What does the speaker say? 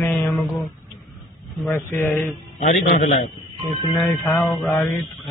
नहीं हमको, बस यही। आरी कहाँ से लाए? इतना ही था और गाड़ी।